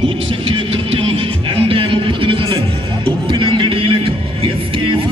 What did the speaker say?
ഉച്ചയ്ക്ക് കൃത്യം 2:30 തന്നെ ഉപ്പിനങ്കടിയിലേക്ക് SK.